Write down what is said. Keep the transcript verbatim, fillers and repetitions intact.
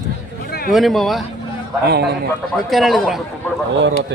ಇವು ನಿಮ್ಮವ? ಇವಕ್ಕೇನು ಹೇಳಿದ್ರ? ಅರವತ್ತೈದು.